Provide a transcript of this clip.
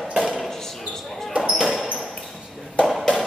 Just see the spots.